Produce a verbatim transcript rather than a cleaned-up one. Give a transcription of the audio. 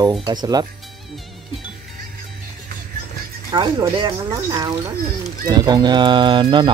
Cải salad. Ở rồi đen nó nào nó Dạ, con nó.